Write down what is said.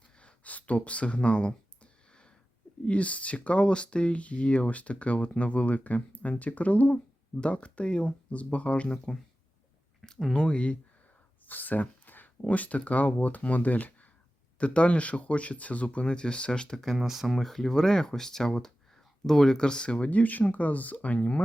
стоп-сигналу. Із цікавостей є ось таке от невелике антикрило, ducktail з багажнику. Ну і все. Ось така от модель. Детальніше хочеться зупинитися все ж таки на самих лівреях. Ось ця от доволі красива дівчинка з аніме.